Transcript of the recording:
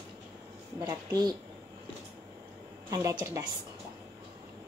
Berarti Anda cerdas.